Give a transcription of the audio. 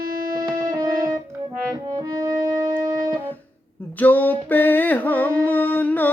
जो पे हम।